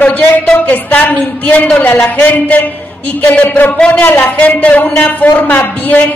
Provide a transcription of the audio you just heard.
Proyecto que está mintiéndole a la gente y que le propone a la gente una forma vieja.